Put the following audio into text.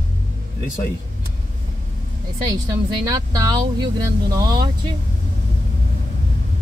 É isso aí. É isso aí, estamos em Natal, Rio Grande do Norte.